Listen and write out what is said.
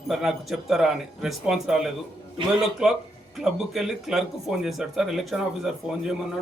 మరి నాకు చెప్తారా అని. రెస్పాన్స్ రాలేదు. 12 o'clock క్లబ్కి వెళ్ళి క్లర్క్ ఫోన్ చేశాడు, sir, election officer phone చేయమన్నాడు.